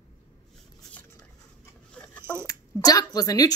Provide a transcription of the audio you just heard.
Duck was a neutral.